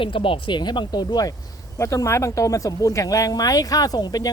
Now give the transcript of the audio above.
เป็นกระบอกเสียงให้บางโตด้วย ว่าต้นไม้บางโตมันสมบูรณ์แข็งแรงไหมค่าส่งเป็นยัง